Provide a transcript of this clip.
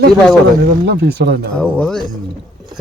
ഈ ഭാഗം അതെ. ഇതെല്ലാം ഫീസ്റ്റഡ് തന്നെ. അത്.